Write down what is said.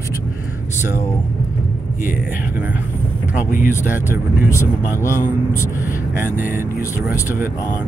So yeah, I'm gonna probably use that to renew some of my loans and then use the rest of it on